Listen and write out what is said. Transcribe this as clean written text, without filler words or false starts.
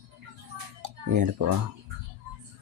Ayan po.